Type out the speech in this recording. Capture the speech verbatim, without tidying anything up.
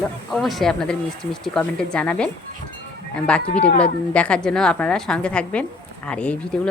অবশ্যই আপনাদের মিষ্টি মিষ্টি কমেন্টে জানাবেন। বাকি ভিডিওগুলো দেখার জন্য আপনারা সঙ্গে থাকবেন। আর এই ভিডিওগুলো।